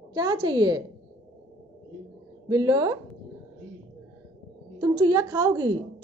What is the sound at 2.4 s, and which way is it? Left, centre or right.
Speech, centre.